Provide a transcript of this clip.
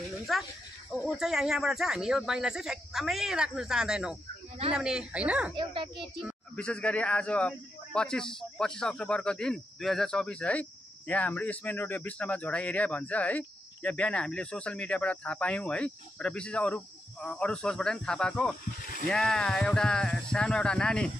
हुनुहुन्छ। ऊ चाहिँ यहाँबाट चाहिँ हामी यो मैला चाहिँ एकदमै राख्नु चाहँदैनौँ, किनभने होइन। विशेष गरी आज 25 अक्टोबरको दिन 2024 है, यहाँ हाम्रो east main road यो विष्णुमा झोडा एरिया भन्छ है। यहाँ बिहान हामीले सोसियल मिडियाबाट थाहा पायौँ है, र विशेष अरू अरू सोर्सबाट पनि थाहा पाएको। यहाँ एउटा सानो एउटा नानी।